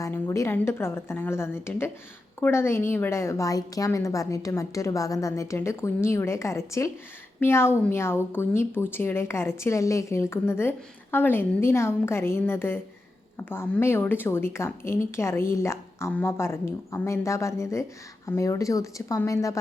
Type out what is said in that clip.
കൂടി രണ്ട് പ്രവർത്തനങ്ങൾ തന്നിട്ടുണ്ട്. കൂടാതെ ഇനി ഇവിടെ വായിക്കാം എന്ന് പറഞ്ഞിട്ട് മറ്റൊരു ഭാഗം തന്നിട്ടുണ്ട്. കുഞ്ഞിയുടെ കരച്ചിൽ. മിയാവു മിയാവു, കുഞ്ഞിപ്പൂച്ചയുടെ കരച്ചിലല്ലേ കേൾക്കുന്നത്? അവൾ എന്തിനാവും കരയുന്നത്? അപ്പോൾ അമ്മയോട് ചോദിക്കാം. എനിക്കറിയില്ല, അമ്മ പറഞ്ഞു. അമ്മ എന്താ പറഞ്ഞത്? അമ്മയോട് ചോദിച്ചപ്പോൾ അമ്മ എന്താ